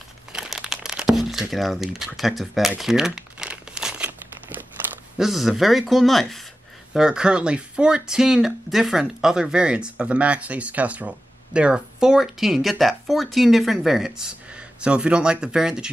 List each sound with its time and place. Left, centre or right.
0.3 s crumpling: centre
5.1 s speech: centre